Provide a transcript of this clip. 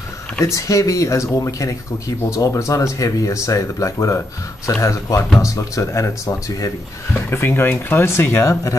It's heavy, as all mechanical keyboards are, but it's not as heavy as, say, the BlackWidow. So it has a quite nice look to it, and it's not too heavy. If we can go in closer here, it